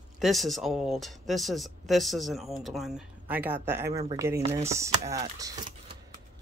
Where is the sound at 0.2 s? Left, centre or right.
Centre.